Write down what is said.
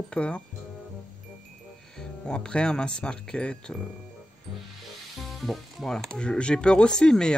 Peur. Bon, après, un mass market. Bon, voilà. J'ai peur aussi, mais.